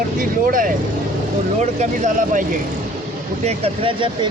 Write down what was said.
वरती लोड आहे, तो लोड कमी झाला पाहिजे. कुठे कचऱ्याच्या.